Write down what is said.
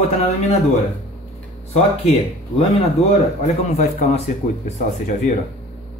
Botar na laminadora. Só que, laminadora, olha como vai ficar o nosso circuito, pessoal, vocês já viram?